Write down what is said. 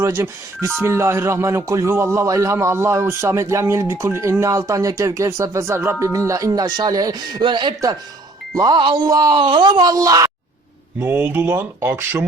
Racim. Bismillahirrahmanirrahim. Kul huvallahu elham Allahu samed yem yelid bi kul inna altan yekev kev sefesel Rabbi billah inna şale ve ebter. La Allah'ım Allah. Ne oldu lan? Akşam.